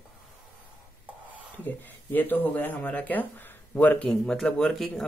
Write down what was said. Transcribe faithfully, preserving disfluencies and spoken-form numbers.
ठीक है, ये तो हो गया हमारा क्या, वर्किंग, मतलब वर्किंग।